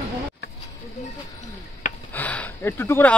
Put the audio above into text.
একটু একটু করে।